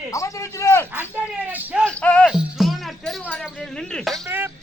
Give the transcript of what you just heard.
அமர்ந்திருக்கிறார். அந்த நேரத்தில் துரோணர் தெருவார் அப்படி நின்று.